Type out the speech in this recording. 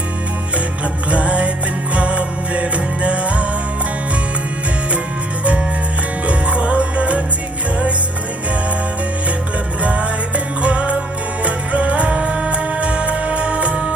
กลับกลายเป็นความเหน็บหนาว เมื่อความรักที่เคยสวยงาม กลับกลายเป็นความปวดร้าว